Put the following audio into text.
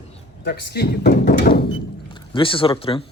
Так скільки? 243.